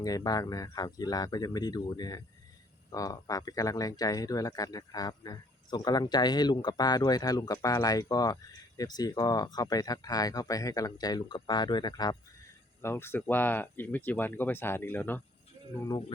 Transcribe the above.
ไงบ้างนะข่าวกีฬาก็ยังไม่ได้ดูเนี่ย ก็ฝากเป็นกำลังแรงใจให้ด้วยแล้วกันนะครับนะส่งกำลังใจให้ลุงกับป้าด้วย ถ้าลุงกับป้าไลฟ์ก็ FC ก็เข้าไปทักทายเข้าไปให้กำลังใจลุงกับป้าด้วยนะครับ เรารู้สึกว่าอีกไม่กี่วันก็ไปศาลอีกแล้วเนาะนุกๆ.